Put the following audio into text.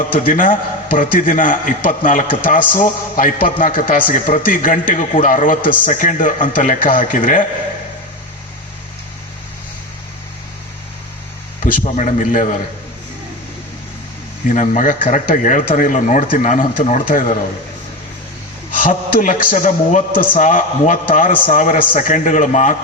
ದಿನ, ಪ್ರತಿದಿನ 24 ತಾಸು, ಆ 24 ತಾಸಿಗೆ ಪ್ರತಿ ಗಂಟೆಗೂ ಕೂಡ 60 ಸೆಕೆಂಡ್ ಅಂತ ಲೆಕ್ಕ ಹಾಕಿದ್ರೆ, ಪುಷ್ಪ ಮೇಡಮ್ ಇಲ್ಲೇ ಇದಾರೆ. ಈ ನನ್ನ ಮಗ ಕರೆಕ್ಟಾಗಿ ಹೇಳ್ತಾನೆ ಇಲ್ಲ ನೋಡ್ತೀನಿ ನಾನು ಅಂತ ನೋಡ್ತಾ ಇದ್ದಾರೆ ಅವರು. 10,36,000 ಸೆಕೆಂಡ್ಗಳು ಮಾತ್ರ.